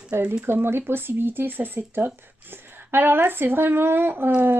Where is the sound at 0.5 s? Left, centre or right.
Right.